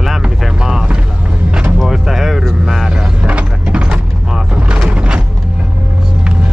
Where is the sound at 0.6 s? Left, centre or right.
Centre.